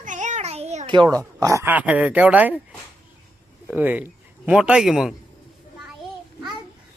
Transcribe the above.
एवढा. केवढा केवढा आहे? होय, मोठा आहे की मग. नाही.